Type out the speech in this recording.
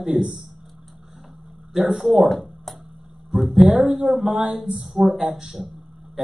This. Therefore, prepare your minds for action.